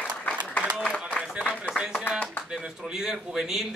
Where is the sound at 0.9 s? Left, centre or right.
Left.